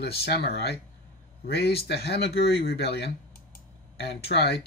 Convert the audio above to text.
Samurai raised the Hamaguri Rebellion and tried